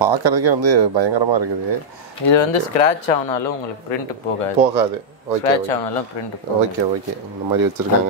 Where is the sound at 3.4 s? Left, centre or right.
Left.